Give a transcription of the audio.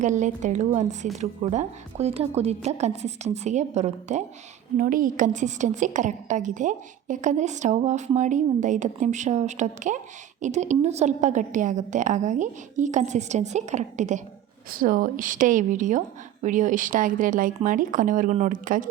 ಅಲ್ಲೇ ತೆಳು ಅನಿಸಿದ್ರು ಕೂಡ ಕುದೀತಾ ಕುದೀತಾ ಕನ್ಸಿಸ್ಟೆನ್ಸಿಗೆ ಬರುತ್ತೆ. ನೋಡಿ, ಈ ಕನ್ಸಿಸ್ಟೆನ್ಸಿ ಕರೆಕ್ಟಾಗಿದೆ. ಯಾಕಂದರೆ ಸ್ಟವ್ ಆಫ್ ಮಾಡಿ ಒಂದು 5-10 ನಿಮಿಷ ಅಷ್ಟೊತ್ತಿಗೆ ಇದು ಇನ್ನೂ ಸ್ವಲ್ಪ ಗಟ್ಟಿಯಾಗುತ್ತೆ. ಹಾಗಾಗಿ ಈ ಕನ್ಸಿಸ್ಟೆನ್ಸಿ ಕರೆಕ್ಟಿದೆ. ಸೊ ಇಷ್ಟೇ ಈ ವಿಡಿಯೋ. ವಿಡಿಯೋ ಇಷ್ಟ ಆಗಿದರೆ ಲೈಕ್ ಮಾಡಿ, ಕೊನೆವರೆಗೂ ನೋಡೋದಕ್ಕಾಗಿ.